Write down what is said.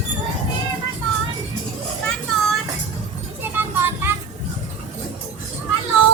แม่บ้านบอล บ้านบอลไม่ใช่บ้านบอลบ้าน ล